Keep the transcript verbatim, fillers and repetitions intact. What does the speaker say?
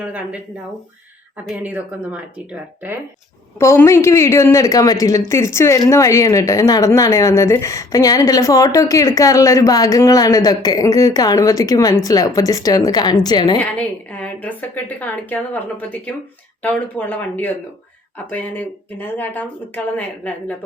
നിങ്ങൾ കണ്ടിട്ടുണ്ടാവും. അപ്പോൾ ഞാൻ ഇതൊക്കെ ഒന്ന് മാറ്റിയിട്ട് വരട്ടെ. പോകുമ്പോൾ എനിക്ക് വീഡിയോ ഒന്നും എടുക്കാൻ പറ്റില്ല. തിരിച്ചു വരുന്ന വഴിയാണ് കേട്ടോ, ഞാൻ നടന്നാണേ വന്നത്. അപ്പം ഞാനുണ്ടല്ലോ ഫോട്ടോ ഒക്കെ എടുക്കാറുള്ള ഒരു ഭാഗങ്ങളാണ് ഇതൊക്കെ. എനിക്ക് കാണുമ്പോഴത്തേക്കും മനസ്സിലാവും. അപ്പോൾ ജസ്റ്റ് ഒന്ന് കാണിച്ചാണേ. ഞാനേ ഡ്രസ്സൊക്കെ ഇട്ട് കാണിക്കാന്ന് പറഞ്ഞപ്പോഴത്തേക്കും ടൗണിൽ പോകാനുള്ള വണ്ടി വന്നു. അപ്പോൾ ഞാൻ പിന്നെ അത് കാട്ടാൻ നിൽക്കാനുള്ള നേരം ഉണ്ടായിരുന്നില്ല. അപ്പോൾ.